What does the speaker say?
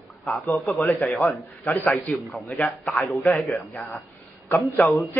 啊。不過咧就係可能有啲細節唔同嘅啫，大路都係一樣嘅嚇。咁就即。